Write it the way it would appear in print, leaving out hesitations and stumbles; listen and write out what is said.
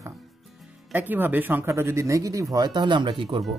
একইভাবে সংখ্যাটা যদি নেগেটিভ হয় তাহলে আমরা কি করব?